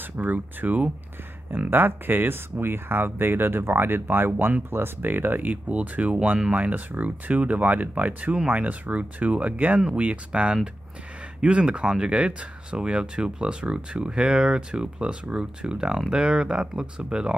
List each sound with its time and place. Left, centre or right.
0.0 s speech: right
1.7 s speech: right
5.7 s speech: right